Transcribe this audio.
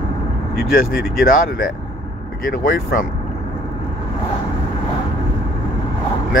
You just need to get out of that. Get away from it.